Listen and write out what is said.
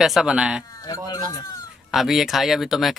कैसा बना है? अभी ये खाई, अभी तो मैं।